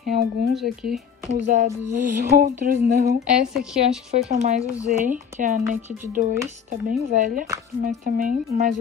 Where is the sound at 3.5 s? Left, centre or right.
Centre.